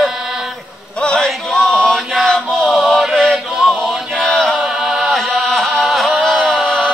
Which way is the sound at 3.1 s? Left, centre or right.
Centre.